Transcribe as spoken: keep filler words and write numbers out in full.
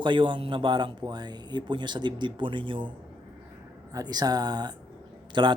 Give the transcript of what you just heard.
Kayo ang nabarang po ay ipon nyo sa dibdib po ninyo at isa.